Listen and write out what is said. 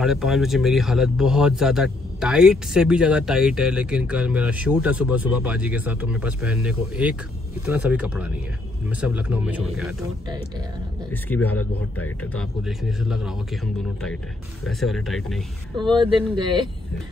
5:30 बजे मेरी हालत बहुत ज़्यादा टाइट से भी ज़्यादा टाइट है, लेकिन कल मेरा शूट है सुबह सुबह पाजी के साथ, तो मेरे पास पहनने को एक इतना सा भी कपड़ा नहीं है। मैं सब लखनऊ में छोड़ के आया था। बहुत टाइट है यार। इसकी भी हालत बहुत टाइट है, तो आपको देखने से लग रहा होगा कि हम दोनों टाइट हैं, वैसे वाले टाइट नहीं। वो दिन गए।